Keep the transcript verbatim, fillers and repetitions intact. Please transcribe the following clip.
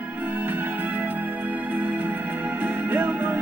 Eu não.